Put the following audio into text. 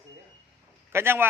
ก็ยังว่า